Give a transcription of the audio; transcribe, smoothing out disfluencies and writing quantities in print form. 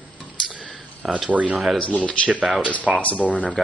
To where, you know, I had as little chip out as possible, and I've got